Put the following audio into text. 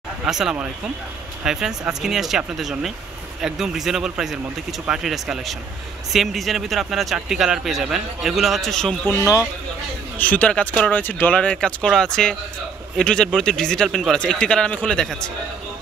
আসসালামু আলাইকুম। Hi friends, আজকে নিয়ে আসছি আপনাদের জন্য একদম রিজনেবল প্রাইসের মধ্যে কিছু party dress collection. Same ডিজাইনের ভিতরে আপনারা চারটি কালার পেয়ে যাবেন। এগুলো হচ্ছে সম্পূর্ণ সুতার কাজ করা রয়েছে, ডলারের কাজ করা আছে, A to Z বডিতে ডিজিটাল প্রিন্ট করা আছে। একটি কালার আমি খুলে দেখাচ্ছি।